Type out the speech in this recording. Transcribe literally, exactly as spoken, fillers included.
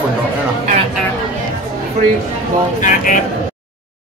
Punto, venga. Free ball.